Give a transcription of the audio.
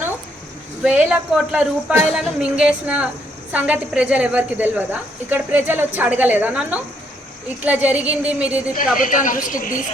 వేల కోట్ల రూపాయలను మింగేసిన సంగతి ప్రజలు ఎవరికి తెలియదా? ఇక్కడ ప్రజలు వచ్చి అడగలేదా నన్ను, ఇట్లా జరిగింది, మీరు ఇది ప్రభుత్వం దృష్టికి?